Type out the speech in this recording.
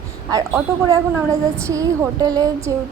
আর auto করে এখন আমরা যাচ্ছি হোটেলে। যেহেতু।